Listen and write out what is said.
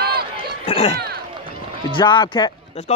Good job, Cat. Let's go.